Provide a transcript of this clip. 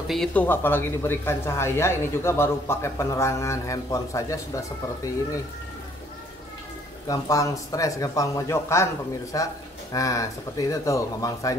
Seperti itu, apalagi diberikan cahaya. Ini juga baru pakai penerangan handphone saja sudah seperti ini. Gampang stres, gampang mojokan pemirsa. Nah, seperti itu tuh memangsanya.